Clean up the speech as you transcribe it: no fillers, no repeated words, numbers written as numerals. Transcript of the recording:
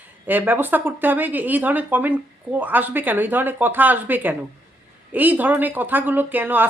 ব্যবস্থা করতে হবে যে এই ধরনের কমেন্ট আসবে কেন, এই ধরনের কথা আসবে কেন, এই ধরনের কথাগুলো কেন।